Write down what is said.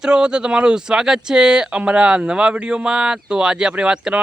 મિત્રો, તો તમારું સ્વાગત છે અમારા નવા વિડીયોમાં. તો આજે આપણે વાત કરવા